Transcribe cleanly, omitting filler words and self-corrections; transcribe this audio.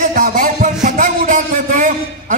ધાબા ઉપર પતંગ ઉડાડતો હતો.